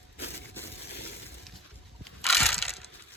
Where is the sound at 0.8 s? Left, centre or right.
Left.